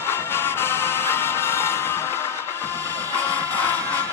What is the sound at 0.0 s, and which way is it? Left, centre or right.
Music, left.